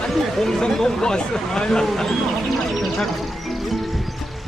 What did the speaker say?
홍성농 왔어. 아유.